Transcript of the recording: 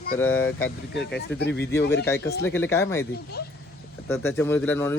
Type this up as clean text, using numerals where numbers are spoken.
तर काहीतरी कसले तरी विधी वगैरे काय कसले केले काय माहिती, तर त्याच्यामुळे तिला नॉनव्हेज.